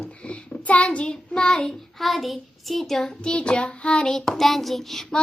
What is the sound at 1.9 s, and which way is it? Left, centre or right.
Child singing, centre.